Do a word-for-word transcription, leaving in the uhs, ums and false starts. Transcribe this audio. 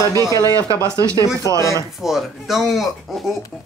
Sabia que ela ia ficar bastante tempo fora, Muito tempo né? fora. Então, o, o,